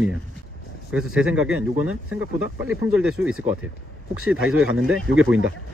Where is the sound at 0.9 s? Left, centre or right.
Centre.